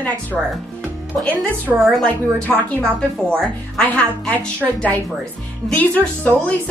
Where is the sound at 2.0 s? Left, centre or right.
Centre.